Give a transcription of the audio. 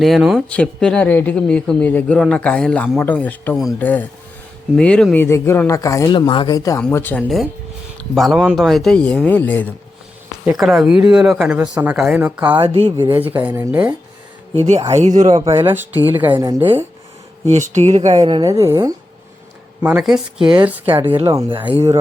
నేను చెప్పిన రేటుకి మీకు మీ దగ్గర ఉన్న కాయిన్లు అమ్మటం ఇష్టం ఉంటే మీరు మీ దగ్గర ఉన్న కాయిన్లు మాకైతే అమ్మొచ్చండి. బలవంతం అయితే ఏమీ లేదు. ఇక్కడ వీడియోలో కనిపిస్తున్న coin khadi village coin అండి. ఇది 5 రూపాయల స్టీల్ కాయిన్ అండి. ఈ స్టీల్ కాయిన్ అనేది మనకి స్కేర్స్ కేటగిరీలో ఉంది. 5.